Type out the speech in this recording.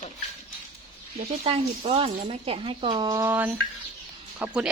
เดี๋ยวพี่ตังหยิบป้อนเดี๋ยวแม่แกะให้ก่อน ขอบคุณ